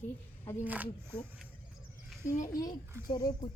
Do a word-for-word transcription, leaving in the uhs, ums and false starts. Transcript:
അതിങ്ങനെ പിടിക്കും. പിന്നെ ഈ ചെറിയ.